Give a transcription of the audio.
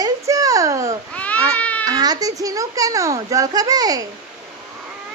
খেলছো? হাতে ঝিনুক কেন? জল খাবে?